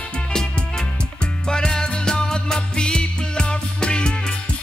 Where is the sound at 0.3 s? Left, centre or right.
Centre.